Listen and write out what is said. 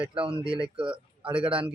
ఎట్లా ఉంది లైక్ అడగడానికి.